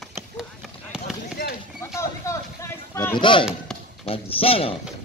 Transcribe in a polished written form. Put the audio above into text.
Mabutoy. Manzano.